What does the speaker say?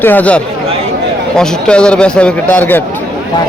65,000 বেচা বিক্রি টার্গেট।